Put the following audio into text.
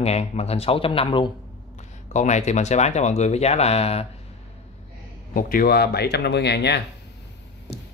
Ngàn, màn hình 6.5 luôn. Con này thì mình sẽ bán cho mọi người với giá là 1.750.000 nha.